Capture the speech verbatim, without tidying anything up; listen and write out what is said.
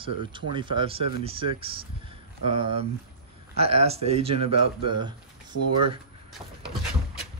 So twenty-five seventy-six. Um, I asked the agent about the floor.